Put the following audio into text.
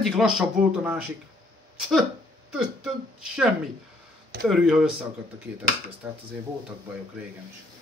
Egyik lassabb volt, a másik. Semmi. Örülj, ha összeakadt a két eszköz. Tehát azért voltak bajok régen is.